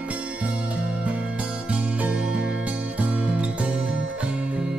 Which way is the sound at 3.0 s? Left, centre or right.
Right.